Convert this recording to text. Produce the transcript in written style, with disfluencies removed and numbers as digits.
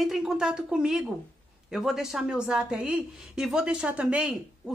Entre em contato comigo. Eu vou deixar meu zap aí e vou deixar também o